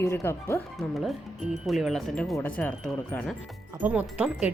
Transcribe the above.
ഈ ഒരു കപ്പ് നമ്മൾ ഈ പുളിവെള്ളത്തിന്റെ കൂടെ ചേർത്ത് കൊടുക്കുകയാണ്. അപ്പോൾ മൊത്തം